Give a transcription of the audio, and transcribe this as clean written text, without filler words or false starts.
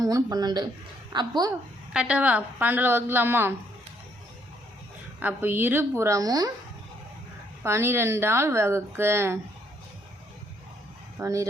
3 12. அப்போது கரெக்டாவா? 12ஆல் வகுக்கலாமா? அப்போ இருபுறமும் 12ஆல் வகுக்க.